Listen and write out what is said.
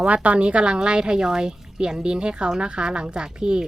ว่าตอนนี้กำลังไล่ทยอยเปลี่ยนดินให้เขานะคะ หลังจากที่